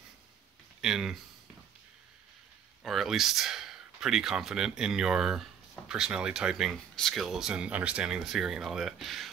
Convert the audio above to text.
in, or at least pretty confident in your personality typing skills and understanding the theory and all that.